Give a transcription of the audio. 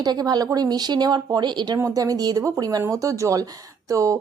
এটাকে ভালো করে মিশিয়ে নেওয়ার পরে এটার মধ্যে আমি দিয়ে দেবো পরিমাণ মতো জল। তো।